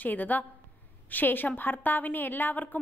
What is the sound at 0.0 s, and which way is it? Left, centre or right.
A woman's voice, left.